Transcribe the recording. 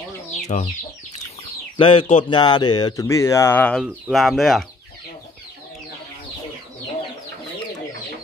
Rồi. Đây cột nhà để chuẩn bị làm đây à?